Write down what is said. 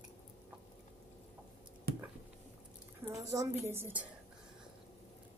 Muazzam bir lezzet.